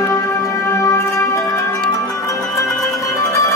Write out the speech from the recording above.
(no speech)